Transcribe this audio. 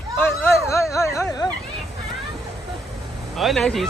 เอ้ยเอ้ยเอ้ยเอ้ยเอ้ยเอ้ย เอ้ยไหนสี